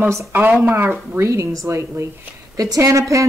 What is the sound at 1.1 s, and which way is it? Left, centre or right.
Speech, right.